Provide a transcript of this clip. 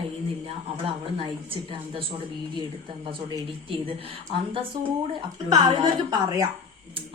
കഴിയുന്നില്ല. അവൾ നയിച്ചിട്ട് അന്തസ്സോടെ വീഡിയോ എടുത്ത് അന്തസ്സോടെ എഡിറ്റ് ചെയ്ത് അന്തസ്സോടെ അപ്ലോഡ് പറയുന്നവർക്ക് പറയാം.